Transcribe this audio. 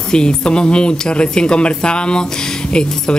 Sí, somos muchos. Recién conversábamos sobre